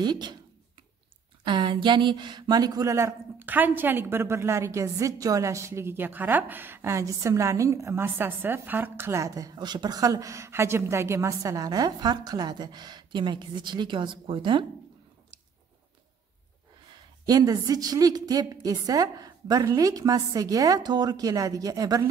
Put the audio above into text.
Ya'ni molekulalar qanchalik bir-birlariga zich joylashishligiga qarab jismlarning massasi farq qiladi. O'sha bir xil hajmdagi massalari farq qiladi. Demak, zichlik yozib qo'ydim. Endi zichlik deb esa birlik massaga to'g'ri keladigan, birlik.